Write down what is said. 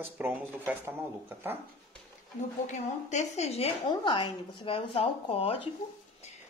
Promos do Festa Maluca, tá? No Pokémon TCG Online, você vai usar o código.